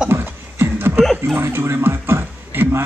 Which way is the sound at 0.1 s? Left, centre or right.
Right.